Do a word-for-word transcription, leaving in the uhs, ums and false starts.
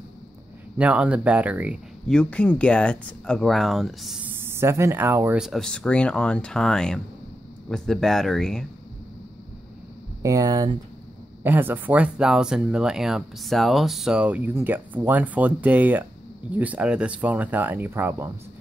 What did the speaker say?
Now on the battery, you can get around seven hours of screen on time with the battery, and it has a four thousand milliamp cell, so you can get one full day use out of this phone without any problems.